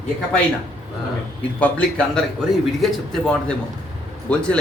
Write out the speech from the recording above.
ఇకపైన ఇది పబ్లిక్ అందరికి. ఒరే విడిగా చెప్తే బాగుంటుందేమో, హోల్సేల్.